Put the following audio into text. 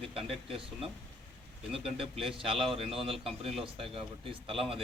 ఇది కండక్ట్ చేస్తున్నాం. ఎందుకంటే ప్లేస్ చాలా 200 కంపెనీలు వస్తాయి కాబట్టి స్థలం అది.